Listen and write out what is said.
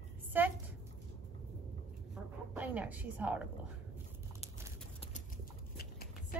Sit. I know, she's horrible. Sit.